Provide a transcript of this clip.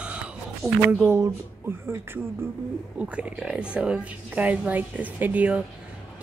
Oh my god. Okay guys, so if you guys like this video,